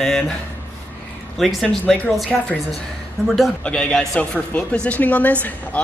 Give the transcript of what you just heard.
And leg extensions, leg curls, calf raises, then we're done. Okay guys, so for foot positioning on this,